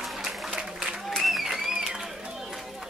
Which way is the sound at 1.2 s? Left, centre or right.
Centre.